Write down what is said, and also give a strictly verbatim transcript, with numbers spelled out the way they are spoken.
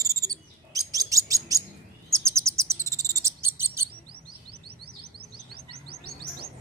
(no speech)